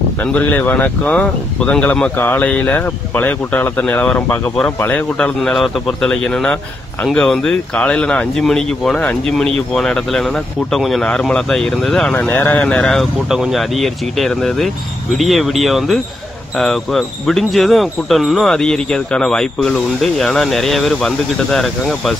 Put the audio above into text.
நண்பர்களே வணக்கம். புதன்கிழமை காலையில் பழைய குற்றாலத்தை நிலவரம் பார்க்க போகிறோம். பழைய குற்றாலத்து நிலவரத்தை பொறுத்தவரைக்கும் என்னென்னா, அங்கே வந்து காலையில் நான் 5 மணிக்கு போனேன். 5 மணிக்கு போன இடத்துல என்னென்னா கூட்டம் கொஞ்சம் நார்மலாக தான் இருந்தது. ஆனால் நேராக நேராக கூட்டம் கொஞ்சம் அதிகரிச்சுக்கிட்டே இருந்தது. விடிய விடிய வந்து விடிஞ்சதும் கூட்டம் இன்னும் அதிகரிக்கிறதுக்கான வாய்ப்புகள் உண்டு. ஏன்னா நிறைய பேர் வந்துக்கிட்டு தான் இருக்காங்க. பஸ்